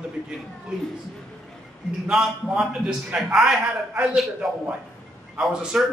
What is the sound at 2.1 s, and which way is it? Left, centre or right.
A man's voice, centre.